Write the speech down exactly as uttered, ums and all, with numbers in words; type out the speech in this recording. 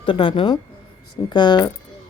చెప్తున్నాను. ఇంకా.